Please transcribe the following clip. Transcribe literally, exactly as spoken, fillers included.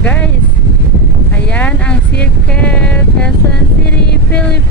Guys, ayan ang Circle, Quezon City, Philippines.